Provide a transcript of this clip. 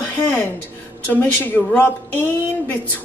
Hand to make sure you rub in between.